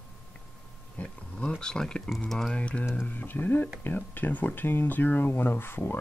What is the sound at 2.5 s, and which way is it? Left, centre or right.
Speech, left.